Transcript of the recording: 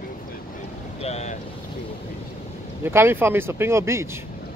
Yeah, You're coming from Isipingo Beach.